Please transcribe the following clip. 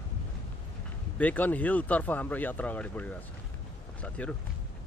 Bacon हिलतर्फ हाम्रो यात्रा अगाडि बढिरहेछ साथीहरू।